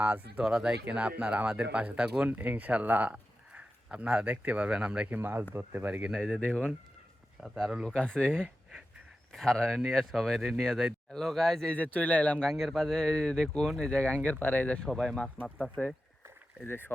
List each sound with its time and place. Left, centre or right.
0.0 s speech: centre
0.4 s speech: centre
6.4 s speech: centre
7.4 s speech: centre
7.9 s speech: centre
9.3 s speech: centre
12.5 s speech: centre; by 14.8 s left
14.8 s speech: centre
16.6 s speech: left